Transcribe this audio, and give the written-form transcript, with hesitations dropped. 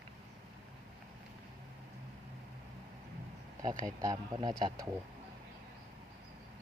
ถ้าใครตามก็น่าจะถูก